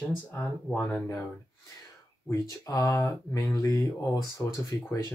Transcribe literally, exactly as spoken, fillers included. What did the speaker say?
And one unknown, which are mainly all sorts of equations.